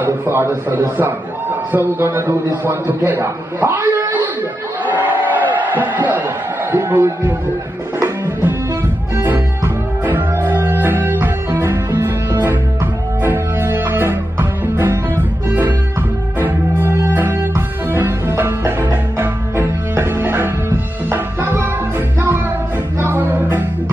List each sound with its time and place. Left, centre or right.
0.0 s a man's voice: right
4.8 s a sound: right
6.7 s a man's voice: right
9.1 s music: right
13.2 s music: right
16.3 s music: right
22.9 s music: right